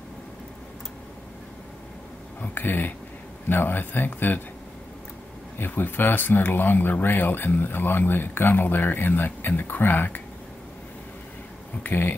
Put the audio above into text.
Okay, now I think that if we fasten it along the rail and along the gunnel there in the crack, okay,